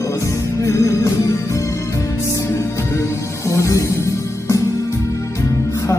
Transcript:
것은 슬픈 오늘.